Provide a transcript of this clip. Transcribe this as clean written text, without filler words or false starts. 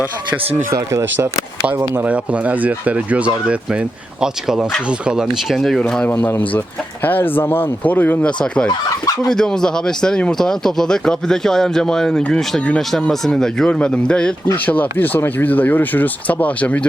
Kesinlikle arkadaşlar, hayvanlara yapılan eziyetleri göz ardı etmeyin. Aç kalan, susuz kalan, işkence gören hayvanlarımızı her zaman koruyun ve saklayın. Bu videomuzda Habeşlerin yumurtalarını topladık. Kapıdaki Ayam Cemani'nin güneşlenmesini de görmedim değil. İnşallah bir sonraki videoda görüşürüz. Sabah akşam video.